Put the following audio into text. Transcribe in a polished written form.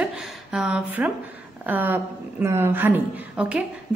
From honey. Okay.